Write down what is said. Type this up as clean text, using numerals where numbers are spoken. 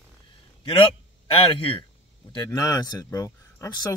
Get up out of here with that nonsense, bro. I'm so